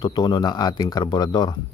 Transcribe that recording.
Tutuno ng ating karburador.